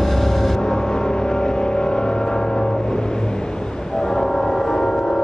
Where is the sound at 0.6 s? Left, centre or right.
Left.